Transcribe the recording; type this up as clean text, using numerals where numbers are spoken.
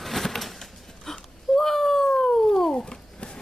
Whoa!